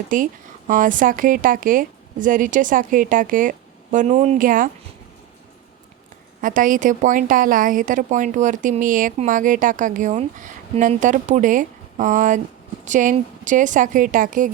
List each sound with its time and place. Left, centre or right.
0.1 s a woman's voice: right
6.4 s a woman's voice: right